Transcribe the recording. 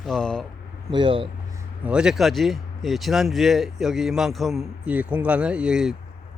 뭐야, 어제까지 지난주에 여기 이만큼 이 공간을 이